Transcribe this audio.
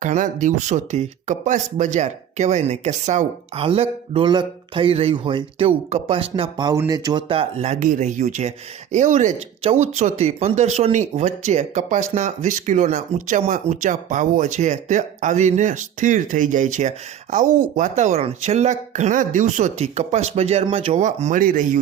ઘણા દિવસોથી કપાસ બજાર કહેવાય ને કે સાવ હાલક ડોલક થઈ રહ્યું હોય તેવું કપાસના ભાવને જોતા લાગી રહ્યું છે. એવરેજ 1400થી 1500ની વચ્ચે કપાસના 20 કિલોના ઊંચામાં ઊંચા ભાવો છે તે આવીને સ્થિર થઈ જાય છે. આવું વાતાવરણ છેલ્લા ઘણા દિવસોથી કપાસ બજારમાં જોવા મળી રહ્યું.